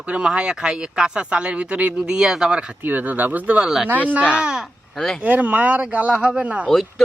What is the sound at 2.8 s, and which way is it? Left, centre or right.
Speech, right.